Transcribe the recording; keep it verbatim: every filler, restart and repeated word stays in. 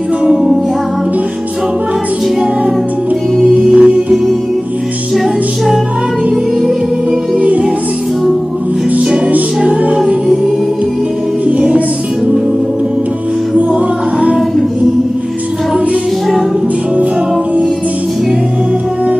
荣耀充满全地，深深爱你，耶稣，深深爱你，耶稣，我爱你，超越生命中一切。